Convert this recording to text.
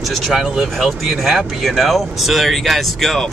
Just trying to live healthy and happy, you know? So there you guys go.